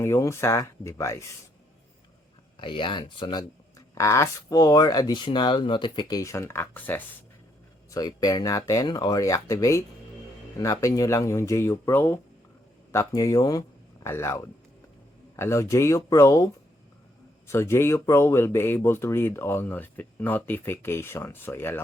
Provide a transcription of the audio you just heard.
Yung sa device. Ayan. So, nag-ask for additional notification access. So, i-pair natin or i-activate. Hanapin nyo lang yung JYouPro. Tap nyo yung allowed. Allow JYouPro. So, JYouPro will be able to read all notifications. So, i-allow.